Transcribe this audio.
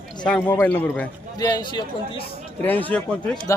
सांग mobile number by. 8329. 8329.